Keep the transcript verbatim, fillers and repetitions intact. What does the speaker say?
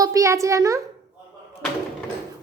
Copy আছে জানো?